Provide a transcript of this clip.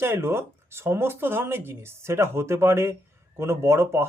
চাইলো সমস্ত ধরনের জিনিস, সেটা হতে পারে কোনো বড় পাহাড়।